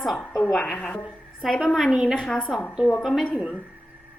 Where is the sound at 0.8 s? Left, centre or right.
Left.